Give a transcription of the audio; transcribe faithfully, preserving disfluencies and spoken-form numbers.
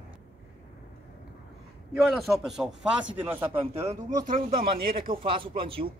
E olha só, pessoal, fácil de nós estar plantando, mostrando da maneira que eu faço o plantio.